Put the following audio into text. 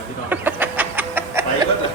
พี่น้อง ไปก็